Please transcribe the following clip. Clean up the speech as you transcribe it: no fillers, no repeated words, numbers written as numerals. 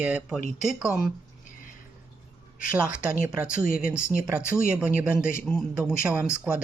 Politykom. Szlachta nie pracuje, więc nie pracuję, bo nie będę, bo musiałam składać.